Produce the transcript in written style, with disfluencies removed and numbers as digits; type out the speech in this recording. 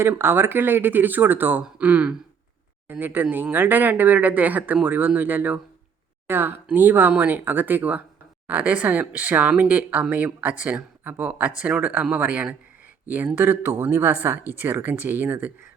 അവർക്കുള്ള ഇടി തിരിച്ചു കൊടുത്തോ? എന്നിട്ട് നിങ്ങളുടെ രണ്ടുപേരുടെ ദേഹത്ത് മുറിവൊന്നുമില്ലല്ലോ. നീ വാ മോനെ, അകത്തേക്ക് വാ. അതേസമയം ശ്യാമിന്റെ അമ്മയും അച്ഛനും. അപ്പോൾ അച്ഛനോട് അമ്മ പറയാണ്, എന്തൊരു തോന്നിവാസ ഈ ചെറുക്കൻ ചെയ്യുന്നത്.